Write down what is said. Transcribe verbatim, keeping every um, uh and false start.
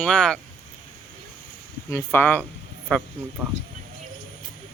มาก มีฟ้าแบบมีฟ้า